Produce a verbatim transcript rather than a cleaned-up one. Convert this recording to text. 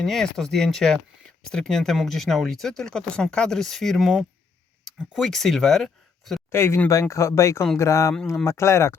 Nie jest to zdjęcie pstryknięte mu gdzieś na ulicy, tylko to są kadry z filmu Quicksilver, w którym Kevin Bacon gra maklera.